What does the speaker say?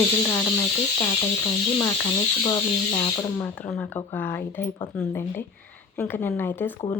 Whistle రావడం అయితే start అయిపోయింది. మా కనీష్ బాబుని లేపడం మాత్రం నాకు ఒక ఇది అయిపోతుందండి. ఇంకా నిన్న అయితే స్కూల్.